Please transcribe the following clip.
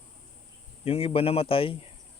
Yung iba namatay.